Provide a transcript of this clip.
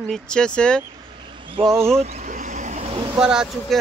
नीचे से बहुत ऊपर आ चुके।